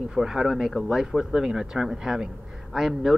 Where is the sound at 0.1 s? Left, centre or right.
Centre.